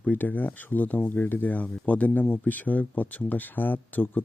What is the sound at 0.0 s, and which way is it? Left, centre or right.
Speech, left.